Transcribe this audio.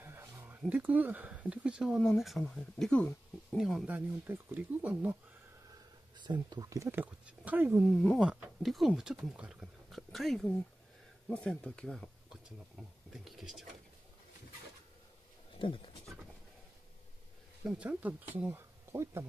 陸上のね、その陸軍、大日本帝国陸軍の戦闘機だけはこっち。海軍のは、陸軍もちょっと向こうあるかな。海軍の戦闘機はこっちの、もう電気消しちゃったけど。ってな感じ。でもちゃんとこういったも